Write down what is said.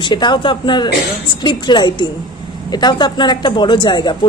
সেটাও তো আপনার স্ক্রিপ্ট রাইটিং, এটাও তো আপনার একটা বড় জায়গা।